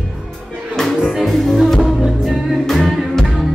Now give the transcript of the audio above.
You said no, but turn right around.